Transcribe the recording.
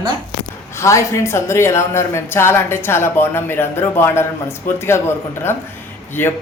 Hi friends, అందరూ ఎలా ఉన్నారు? మేము చాలా అంటే చాలా బాగున్నాం. మీరు అందరూ బాగున్నారని మనస్ఫూర్తిగా కోరుకుంటున్నాం.